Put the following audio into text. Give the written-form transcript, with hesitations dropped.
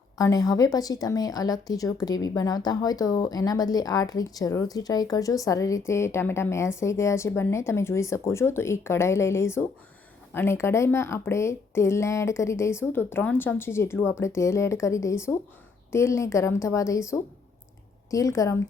અને હવે પછી તમે અલગથી જો ગ્રેવી બનાવતા હોય તો એના બદલે આ ટ્રીક જરૂરથી ટ્રાય કરજો. સારી રીતે ટામેટાં મેશ થઈ ગયા છે બંને, તમે જોઈ શકો છો. તો એક કઢાઈ લઈ લઈશું અને કઢાઈમાં આપણે તેલને એડ કરી દઈશું. તો 3 ચમચી જેટલું આપણે તેલ એડ કરી દઈશું. તેલને ગરમ થવા દઈશું. તેલ ગરમ